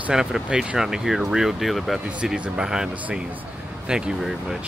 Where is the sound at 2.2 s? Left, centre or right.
Centre.